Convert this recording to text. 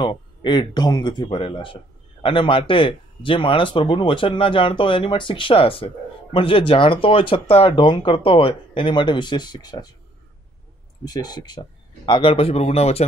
એ ઢોંગથી ભરેલા છે. અને માટે જે માણસ પ્રભુનું વચન ના જાણતો હોય એની માટે શિક્ષા હશે, પણ જે જાણતો હોય છતાં ઢોંગ કરતો હોય એની માટે વિશેષ શિક્ષા છે, વિશેષ શિક્ષા. આગળ પછી પ્રભુના વચન.